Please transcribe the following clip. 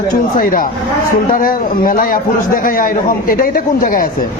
চুল চাইরা চুলটারে মেলাইয়া পুরুষ দেখাইয়া এরকম, এটা কোন জায়গায় আছে?